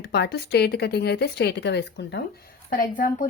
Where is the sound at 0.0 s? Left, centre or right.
Left.